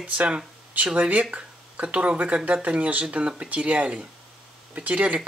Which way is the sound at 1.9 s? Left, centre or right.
Right.